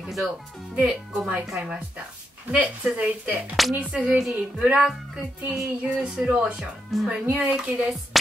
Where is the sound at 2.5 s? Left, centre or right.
Right.